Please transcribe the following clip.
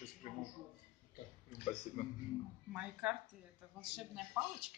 Спасибо. Мои карты — это волшебная палочка.